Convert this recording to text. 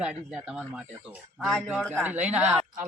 ગાડી જ લ્યા તમારા માટે તો. હા, લ્યો, ગાડી લઈને આયા.